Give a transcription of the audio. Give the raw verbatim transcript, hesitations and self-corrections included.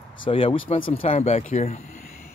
So yeah, we spent some time back here.